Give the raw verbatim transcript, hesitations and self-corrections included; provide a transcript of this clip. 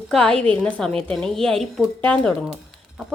കുക്കായി വരുന്ന സമയത്ത് തന്നെ ഈ അരി പൊട്ടാൻ തുടങ്ങും. അപ്പോൾ.